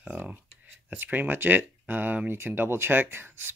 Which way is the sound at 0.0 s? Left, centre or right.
Right.